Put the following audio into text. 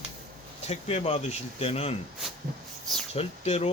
택배 받으실 때는 절대로.